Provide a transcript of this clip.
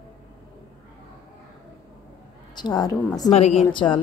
చారు మరిగించాలి.